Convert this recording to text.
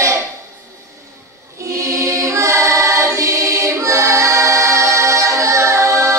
I mledi, mledi.